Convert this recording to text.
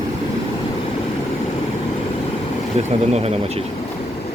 Десь треба ноги намочити.